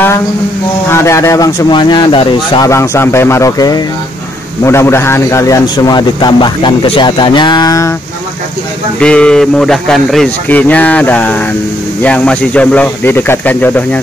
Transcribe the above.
Adik-adik abang semuanya dari Sabang sampai Merauke. Mudah-mudahan kalian semua ditambahkan kesehatannya, dimudahkan rezekinya, dan yang masih jomblo didekatkan jodohnya.